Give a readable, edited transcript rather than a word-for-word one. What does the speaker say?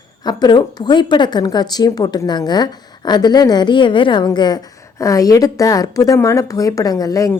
அப்புறம் புகைப்பட கண்காட்சியும் போட்டிருந்தாங்க. அதில் நிறைய பேர் அவங்க எடுத்த அற்புதமான புகைப்படங்களில்.